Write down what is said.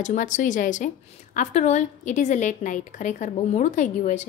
બાજુમાં જ સૂઈ જાય છે. After all, it is a late night. ખરેખર બહુ મોડું થઈ ગયું હોય છે.